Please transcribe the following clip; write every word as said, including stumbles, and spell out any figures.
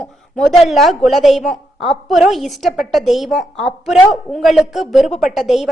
முதல்ல குலதெய்வம், அப்புறம் இஷ்டப்பட்ட தெய்வம், அப்புறம் உங்களுக்கு விருப்பப்பட்ட தெய்வம்.